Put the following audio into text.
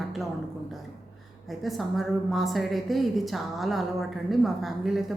అట్లా వండుకుంటారు. అయితే సమ్మర్ మా సైడ్ అయితే ఇది చాలా అలవాటు అండి. మా ఫ్యామిలీలో అయితే.